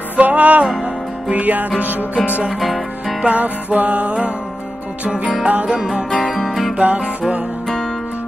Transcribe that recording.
Parfois, oui, y a des jours comme ça. Parfois, quand on vit ardemment. Parfois.